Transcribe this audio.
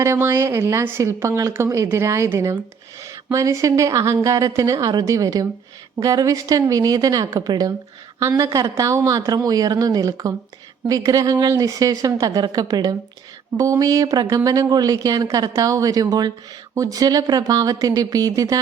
മനോഹരമായ എല്ലാ ശില്പങ്ങൾക്കും എതിരായ ദിനം. മനുഷ്യന്റെ അഹങ്കാരത്തിന് അറുതി വരും. ഗർവിഷ്ഠൻ വിനീതനാക്കപ്പെടും. അന്ന് കർത്താവ് മാത്രം ഉയർന്നു നിൽക്കും. വിഗ്രഹങ്ങൾ നിശേഷം തകർക്കപ്പെടും. ഭൂമിയെ പ്രകമ്പനം കൊള്ളിക്കാൻ കർത്താവ് വരുമ്പോൾ ഉജ്ജ്വല പ്രഭാവത്തിന്റെ ഭീതിത.